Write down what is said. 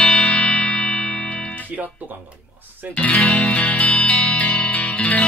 キラッと感があります。センター。